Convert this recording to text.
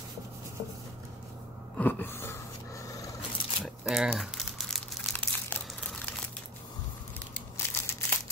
Right there.